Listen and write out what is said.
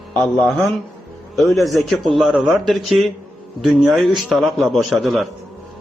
Allah'ın öyle zeki kulları vardır ki dünyayı üç talakla boşadılar.